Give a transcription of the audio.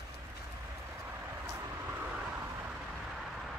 (no speech)